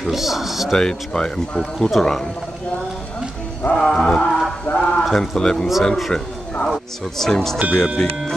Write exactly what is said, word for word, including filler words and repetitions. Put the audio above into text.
It was staged by Mpu Kuturan in the tenth, eleventh century. So it seems to be a big